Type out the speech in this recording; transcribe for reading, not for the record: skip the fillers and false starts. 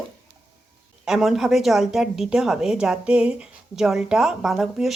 এমনভাবে জলটা দিতে হবে যাতে জলটা বাঁধাকপিও।